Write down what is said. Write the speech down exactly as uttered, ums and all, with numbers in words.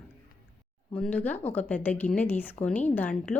ముందుగా ఒక పెద్ద గిన్నె తీసుకొని దాంట్లో.